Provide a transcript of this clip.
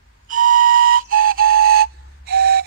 (no speech)